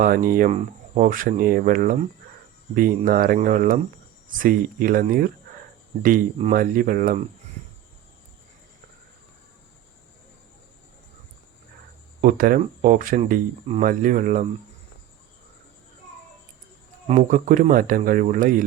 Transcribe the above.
പാനീയം? Option A വെള്ളം, B നാരങ്ങ വെള്ളം, സി ഇളനീർ, ഡി മല്ലിവെള്ളം. ഉത്തരം ഓപ്ഷൻ ഡി മല്ലിവെള്ളം. മുഖക്കുരു മാറ്റാൻ കഴിവുള്ള ഇല?